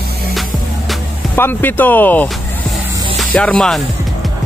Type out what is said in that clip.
Pampito, si Arman.